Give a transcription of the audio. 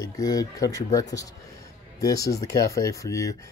A good country breakfast, this is the cafe for you.